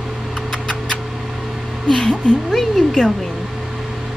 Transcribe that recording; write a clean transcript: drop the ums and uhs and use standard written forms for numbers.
Where are you going?